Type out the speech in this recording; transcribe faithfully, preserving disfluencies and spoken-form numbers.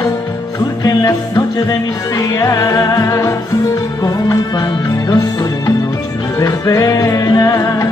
Surgen las noches de mis días, compañeros, hoy en noche de verbena.